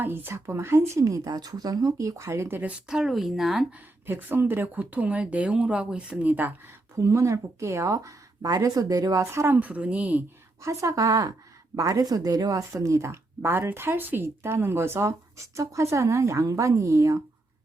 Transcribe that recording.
이 작품은 한시입니다. 조선 후기 관리들의 수탈로 인한 백성들의 고통을 내용으로 하고 있습니다. 본문을 볼게요. 말에서 내려와 사람 부르니 화자가 말에서 내려왔습니다. 말을 탈 수 있다는 거죠. 시적 화자는 양반이에요.